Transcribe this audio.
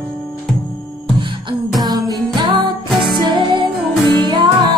Ang dami na kasing umiyak.